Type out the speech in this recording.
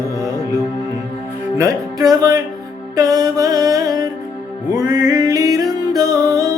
நற்றவட்டவர் உள்ளிருந்தோ.